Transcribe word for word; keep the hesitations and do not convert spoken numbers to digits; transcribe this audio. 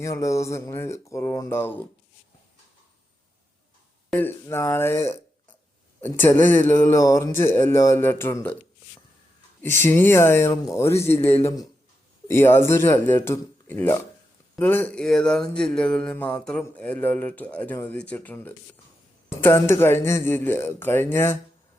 ഇനിയുള്ള ദിവസങ്ങളിൽ കുറവുണ്ടാകും. നാളെ ചില ജില്ലകളിൽ orange, yellow alert ഉണ്ട്. ശനി ഞായറും ഒരു ജില്ലയിലും യാതൊരു അലേർട്ടും ഇല്ല. ഏതാനും ജില്ലകളിൽ മാത്രം യെല്ലോ അലേർട്ട് അനുവദിച്ചിട്ടുണ്ട്. സംസ്ഥാനത്ത് കഴിഞ്ഞ ജില്ല കഴിഞ്ഞ.